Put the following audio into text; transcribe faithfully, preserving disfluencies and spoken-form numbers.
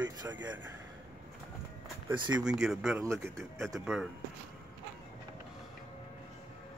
Grapes I got. Let's see if we can get a better look at the at the bird.